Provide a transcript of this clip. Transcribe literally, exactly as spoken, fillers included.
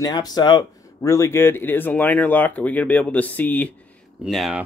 Snaps out really good. It is a liner lock. Are we gonna be able to see? No.